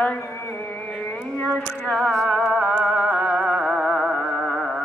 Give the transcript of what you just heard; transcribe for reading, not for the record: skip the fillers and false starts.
يشاء.